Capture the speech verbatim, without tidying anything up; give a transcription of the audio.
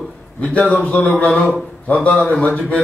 విద్యా సంస్థల్లో కూడాను సంతానానికి మంచి పేరు.